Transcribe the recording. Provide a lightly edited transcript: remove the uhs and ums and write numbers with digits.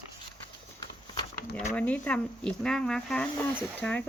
เดี๋ยววันนี้ทำอีกหน้านะคะ หน้าสุดท้าย